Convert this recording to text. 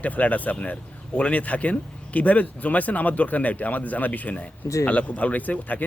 একটা ফ্ল্যাট আছে আপনার, ওগুলো নিয়ে থাকেন। কিভাবে জমাইছেন আমার দরকার নাই, এটা আমাদের জানার বিষয় নাই। আল্লাহ খুব ভালো রেখেছে, থাকেন।